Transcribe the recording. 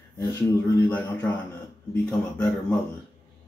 And she was really like, I'm trying to become a better mother.